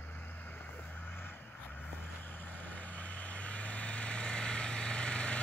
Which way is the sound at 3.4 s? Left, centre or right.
Left.